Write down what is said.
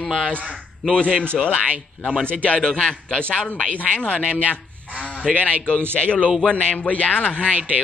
Nuôi thêm sữa lại là mình sẽ chơi được ha, cỡ 6 đến 7 tháng thôi anh em nha. Thì cái này Cường sẽ giao lưu với anh em với giá là 2 triệu.